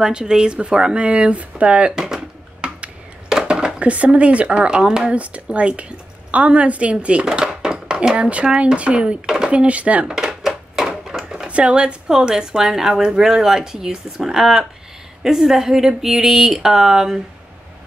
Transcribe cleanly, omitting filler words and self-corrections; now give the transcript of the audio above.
Bunch of these before I move, but because some of these are almost empty, and I'm trying to finish them. So let's pull this one. I would really like to use this one up. This is the Huda Beauty.